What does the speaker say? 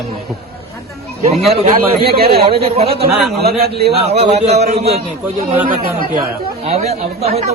અહીંયા ક્યારે આવે છે ખરા તમારી મુલાકાત લેવા આવા ના, કોઈ દિવસ વાતાવરણમાં? નહીં, કોઈ દિવસ મુલાકાત લેવા નથી આવ્યા. આવતા હોય તો.